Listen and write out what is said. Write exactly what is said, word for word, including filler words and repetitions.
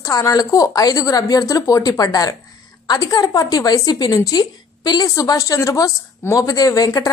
స్థానాలకు ఐదుగురు అభ్యర్థులు పోటీ పడ్డారు. అధికార పార్టీ వైసీపీ నుంచి పిల్లి సుభాష్ చంద్రబోస్, మోపిదేవి వెంకటరమణ.